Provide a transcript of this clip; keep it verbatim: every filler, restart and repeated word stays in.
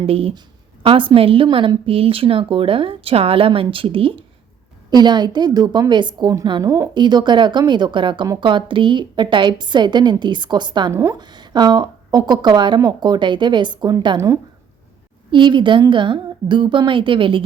ఆ స్మెల్ మనం పీల్చినా కూడా చాలా మంచిది. ఇలా అయితే ధూపం వేసుకుంటున్నాను. ఇదొక రకం, ఇదొక రకం, ఒక త్రీ టైప్స్ అయితే నేను తీసుకొస్తాను. ఒక్కొక్క వారం ఒక్కొక్కటి అయితే వేసుకుంటాను. ఈ విధంగా ధూపం అయితే వెలిగి.